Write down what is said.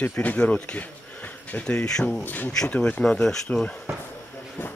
Все перегородки. Это еще учитывать надо, что.